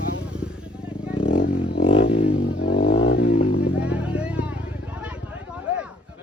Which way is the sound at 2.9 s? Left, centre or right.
Left.